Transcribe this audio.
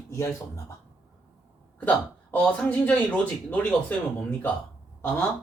이해할 수 없나 봐. 그 다음 상징적인 로직, 논리가 없으면 뭡니까? 아마.